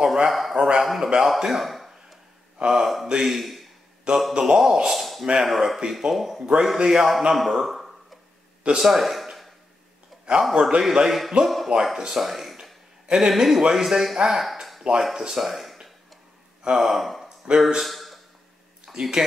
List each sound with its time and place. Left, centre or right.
0.0 s speech: centre
1.4 s a sound: centre
2.6 s speech: centre
4.3 s speech: centre
5.5 s a man's voice: centre
8.7 s a sound: centre
10.5 s a man's voice: centre
10.8 s speech: centre
11.7 s speech: centre
14.4 s a sound: centre
16.7 s speech: centre
17.9 s a sound: centre
18.9 s speech: centre